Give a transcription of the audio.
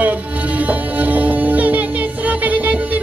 Dovete essere penitenti.